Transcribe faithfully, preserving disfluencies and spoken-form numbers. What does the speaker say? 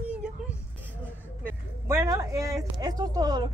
Bueno, es, esto es todo lo